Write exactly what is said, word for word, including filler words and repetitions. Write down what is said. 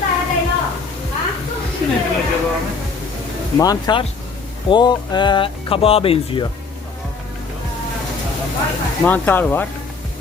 Şu nedir acaba abi? Mantar o e, kabağa benziyor. Mantar var.